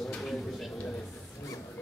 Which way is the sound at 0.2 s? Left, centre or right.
Centre.